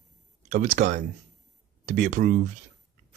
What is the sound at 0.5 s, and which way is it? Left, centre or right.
A man's voice, right.